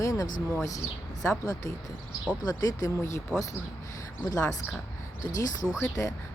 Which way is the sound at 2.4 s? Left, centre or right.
Left.